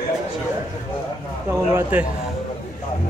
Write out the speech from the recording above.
That one right there.